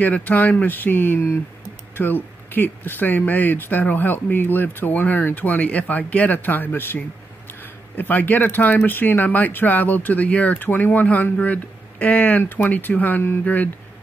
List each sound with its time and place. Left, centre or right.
0.0 s speech: left
8.0 s speech: left